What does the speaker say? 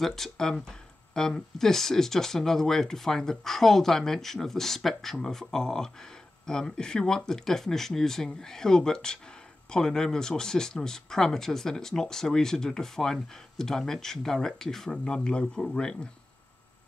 That this is just another way of defining the Krull dimension of the spectrum of R. If you want the definition using Hilbert polynomials or systems of parameters, then it's not so easy to define the dimension directly for a non-local ring.